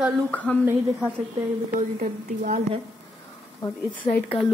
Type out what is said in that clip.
का लुक हम नहीं दिखा सकते हैं because इधर दीवार है, और इस साइड का लुक।